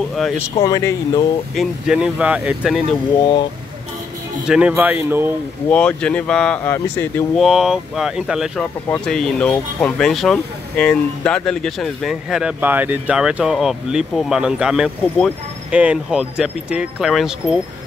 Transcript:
Is currently, in Geneva attending the War Geneva, War Geneva, let me say the War Intellectual Property, Convention, and that delegation is being headed by the director of LIPO, Madam Garment Koboy, and her deputy, Clarence Cole.